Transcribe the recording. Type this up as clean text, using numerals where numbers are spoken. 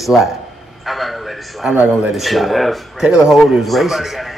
Slide. I'm not gonna let it slide. I'm not gonna let it slide. Tayler Holder is racist.